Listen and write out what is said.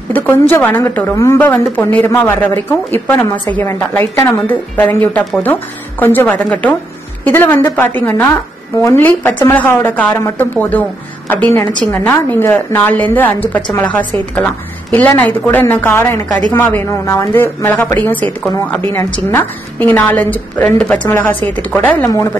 இது கொஞ்சம் வணங்கட்டும். ரொம்ப வந்து பொன்னிறமா வர்ற வரைக்கும் இப்போ நம்ம செய்ய வேண்டாம். லைட்டா நம்ம வந்து வதங்கி விட்டா போதும். கொஞ்சம் வதங்கட்டும். இதுல வந்து பாத்தீங்கன்னா ஒன்லி பச்சை மிளகாவோட காரம் மட்டும் போதும் அப்படின்னு நினைச்சீங்கன்னா நீங்க 4ல இருந்து 5 பச்சை மிளகா சேர்த்துக்கலாம். இல்ல நான் இது கூட என்ன காரம் எனக்கு அதிகமா வேணும், நான் வந்து மிளகா பொடியும் சேர்த்துக்கணும் அப்படின்னு நினைச்சீங்கன்னா நீங்க 4, 5 2 பச்சை மிளகா சேர்த்துட்டு கூட, இல்ல 3.